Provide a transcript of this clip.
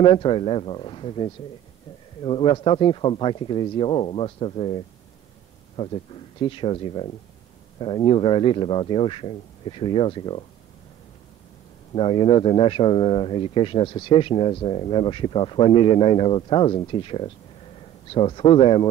Elementary level, that means we are starting from practically zero. Most of the teachers even knew very little about the ocean a few years ago. Now, you know, the National Education Association has a membership of 1,900,000 teachers. So through them,